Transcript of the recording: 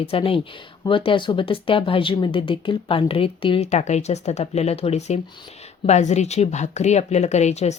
नाही. व त्यासोबतच त्या भाजीमध्ये देखील पांढरे तीळ टाकायचे असतात आपल्याला. थोडेसे बाजरीची भाकरी आपल्याला करायची असते.